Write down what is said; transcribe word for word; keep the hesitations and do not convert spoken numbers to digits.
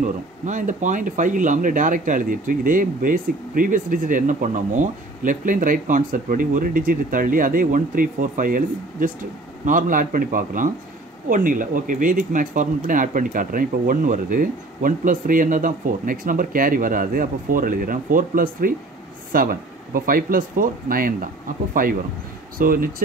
வரும். நான் இந்த பாயிண்ட் ஃபைவ் இல்லாமல் டேரெக்டாக எழுதிட்டு இதே பேசிக் ப்ரீவியஸ் டிஜிட் என்ன பண்ணோமோ left line right concept படி ஒரு டிஜிட் தள்ளி அதே one three four five எழுதி just normal add பண்ணி பார்க்கலாம். ஒன்றும் இல்லை. ஓகே, வேதிக் மேக்ஸ் ஃபார்முலா பண்ணி ஆட் பண்ணி காட்டுறேன். இப்போ ஒன் வருது. One plus three என்ன தான் four. Next number carry வராது. அப்போ four எழுதிடுறேன். Four plus three seven. அப்போ five plus four nine தான். அப்போ ஃபைவ் வரும். ஸோ நிச்சயம்.